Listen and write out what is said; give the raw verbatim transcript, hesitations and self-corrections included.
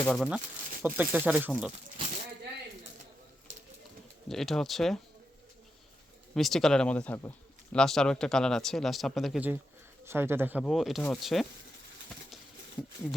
পারবেন না, প্রত্যেকটা শাড়ি সুন্দর। এটা হচ্ছে মিষ্টি কালারের মধ্যে থাকবে। লাস্ট আরও একটা কালার আছে। লাস্ট আপনাদেরকে যে শাড়িটা দেখাবো এটা হচ্ছে।